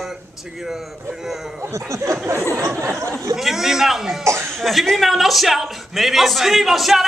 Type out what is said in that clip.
To get up, you know. Give me a mountain. Give me a mountain, I'll shout. Maybe I'll scream, I'll shout.